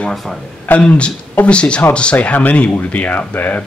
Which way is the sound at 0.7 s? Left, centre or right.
Left.